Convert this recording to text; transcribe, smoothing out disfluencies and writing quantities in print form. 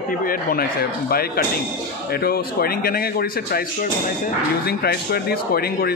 8 বনাইছে by cutting. এইটো স্কোৱাৰিং কেনেকৈ কৰিছে? ট্ৰাই স্কুৱেৰ বনাইছে, using try square দি স্কোৱাৰিং কৰিছে।